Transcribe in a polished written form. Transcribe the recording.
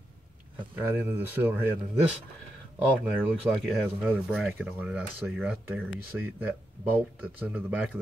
Right into the cylinder head. And this alternator looks like it has another bracket on it. I see right there. You see that bolt that's into the back of